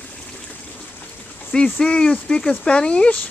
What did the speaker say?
CC, you speak Spanish?